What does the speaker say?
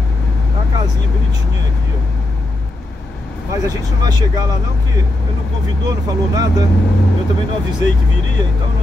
É uma casinha bonitinha aqui, ó. Mas a gente não vai chegar lá não, que ele não convidou, não falou nada. Eu também não avisei que viria, então.